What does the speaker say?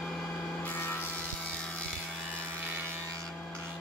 (no speech)